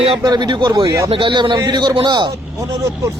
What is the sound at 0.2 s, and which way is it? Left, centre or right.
Speech, right.